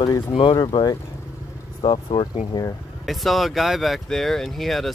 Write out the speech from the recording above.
His motorbike stops working here. I saw a guy back there and he had a